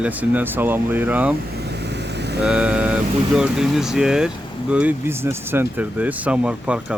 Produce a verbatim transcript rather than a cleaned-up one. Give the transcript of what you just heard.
Məhəlləsindən salamlayıram. Ee, bu gördüyünüz yer böyük biznes centerdir, Summer Park.